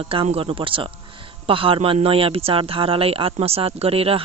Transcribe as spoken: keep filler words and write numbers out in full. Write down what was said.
काम गर्नुपर्छ। पहाडमा नयाँ विचारधारालाई आत्मसात गरेर।